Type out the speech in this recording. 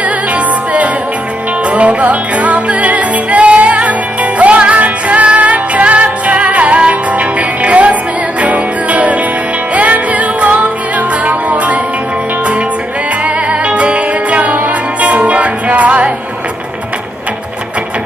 The spell of a confidence man. Oh, I try, try, try. It does me no good, and you won't hear my warning. It's a bad day, dawn, so I cry.